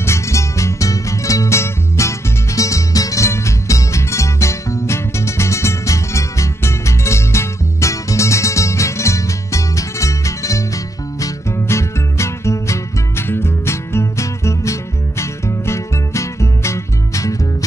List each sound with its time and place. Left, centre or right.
0.0 s music: left
3.3 s music: left
11.5 s music: left